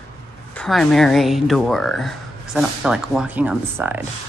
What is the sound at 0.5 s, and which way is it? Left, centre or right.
Speech, centre.